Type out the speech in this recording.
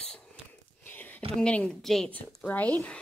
If I'm getting the dates right.